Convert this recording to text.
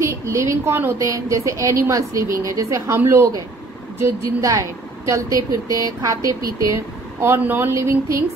Living कौन होते हैं? जैसे एनिमल्स लिविंग है, जैसे हम लोग हैं जो जिंदा है, चलते फिरते हैं, खाते पीते हैं। और non living things.